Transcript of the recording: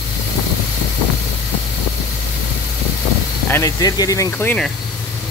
And it did get even cleaner.